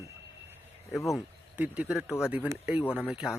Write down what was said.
এবং 3টি করে টোকা দিবেন এই অনামিকা।